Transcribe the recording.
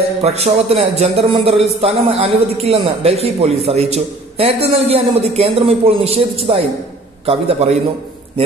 പ്രക്ഷോഭത്തിന് ജന്തർ മന്ദറിൽ സ്ഥലം അനുവദിക്കില്ലെന്ന് ഡൽഹി പോലീസ് അറിയിച്ചു. നേരത്തെ നൽകിയ അനുമതി കേന്ദ്രം ഇപ്പോൾ നിഷേധിച്ചതായും കവിത പറയുന്നു.